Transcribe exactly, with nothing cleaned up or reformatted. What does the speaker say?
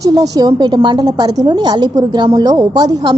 జిల్లా శివంపేట మండల పరిధిలోని అల్లీపూర్ గ్రామంలో ఉపాధి హామీ.